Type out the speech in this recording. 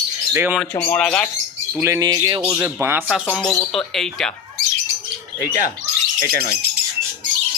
দেখে মনে হচ্ছে মরা গাছ, তুলে নিয়ে গিয়ে ওদের বাসা সম্ভবত এইটা, এইটা, এটা নয়।